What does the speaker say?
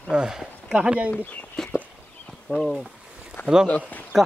कहाँ जाएंगे? Oh. Hello.